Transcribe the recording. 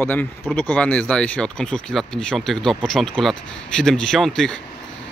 Produkowany zdaje się od końcówki lat 50. do początku lat 70.